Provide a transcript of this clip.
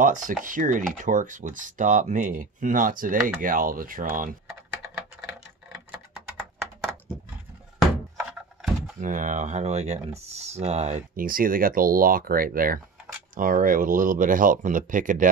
Thought security torques would stop me. Not today, Galvatron. Now, how do I get inside? You can see they got the lock right there. All right, with a little bit of help from the